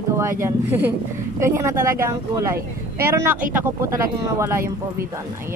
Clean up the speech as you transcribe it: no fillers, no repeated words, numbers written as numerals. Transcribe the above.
Gawa dyan. Ganyan na talaga ang kulay. Pero nakita ko po talagang nawala yung povidone. Ayan.